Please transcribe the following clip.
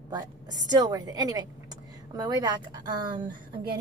But still worth it. Anyway, on my way back, I'm getting